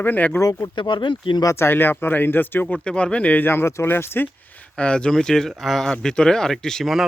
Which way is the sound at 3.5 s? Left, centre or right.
Left.